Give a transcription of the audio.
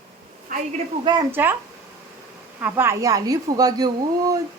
आई इकडे फुगा आहे आमच्या. हा बा, आई आली फुगा घेऊन.